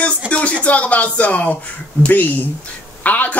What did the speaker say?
Do what she talk about song. B. I